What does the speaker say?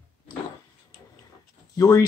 Yori